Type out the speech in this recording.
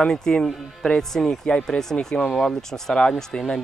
Samim tim ja i predsednik imamo odličnu saradnju, što je i